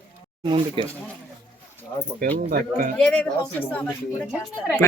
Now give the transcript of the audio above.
ముందుకే. ఏవేవి హౌసెస్ అవన్నీ కూడా చేస్తారు.